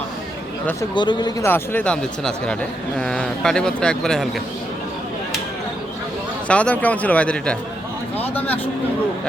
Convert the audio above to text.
দর্শক, গরুগুলো কিন্তু আসলেই দাম দিচ্ছেন আজকের হাটে। পাটিপত্র একবারে হালকা। চাওয়া দাম কেমন ছিল ভাইদের এটা? দাম 115।